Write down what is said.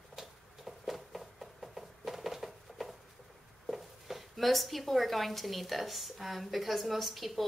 Most people are going to need this because most people